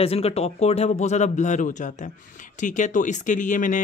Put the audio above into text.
Resin का top coat है वो बहुत ज़्यादा ब्लर हो जाता है, ठीक है। तो इसके लिए मैंने